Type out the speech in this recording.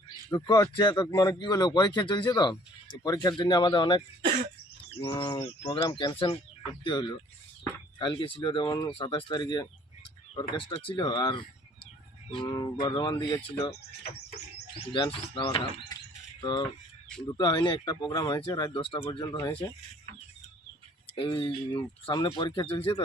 দুঃখ হচ্ছে তো, মানে কী বলবো, পরীক্ষা চলছে তো, তো পরীক্ষার জন্য আমাদের অনেক প্রোগ্রাম ক্যান্সেল করতে হলো। কালকে ছিল যেমন 27 তারিখে অর্কেস্ট্রা ছিল, আর বর্ধমান দিকে ছিল ড্যান্স ধামাকা। তো দুটো হয়নি, একটা প্রোগ্রাম হয়েছে, রাত 10টা পর্যন্ত হয়েছে। এই সামনে পরীক্ষা চলছে তো।